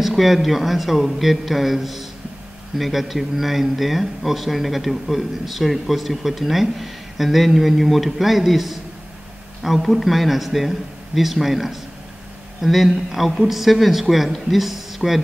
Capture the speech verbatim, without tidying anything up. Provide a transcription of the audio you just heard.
Squared, your answer will get as negative nine there. Oh, sorry, negative, oh, sorry, positive forty-nine. And then when you multiply this, I'll put minus there, this minus, and then I'll put seven squared, this squared.